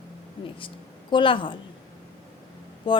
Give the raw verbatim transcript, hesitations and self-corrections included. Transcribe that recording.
Next, কোলাহল।